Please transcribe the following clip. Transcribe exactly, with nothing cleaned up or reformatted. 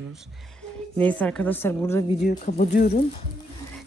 Neyse arkadaşlar, burada videoyu kapatıyorum.